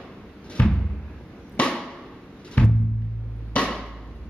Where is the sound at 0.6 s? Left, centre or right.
Left.